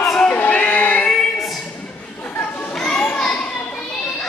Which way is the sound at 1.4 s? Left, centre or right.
Centre.